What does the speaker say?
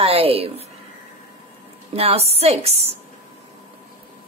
5. Now 6.